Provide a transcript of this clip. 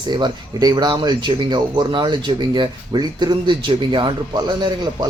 செய்வார். இடைவிடாமல் ஜெபிங்க, ஒவ்வொரு நாளும் ஜெபிங்க, விழித்திருந்து ஜெபிங்க. ஆண்டு பல நேரங்களில் பல